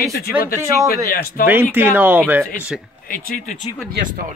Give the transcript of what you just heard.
155 diastolica. 29, sì. E 105 diastolica.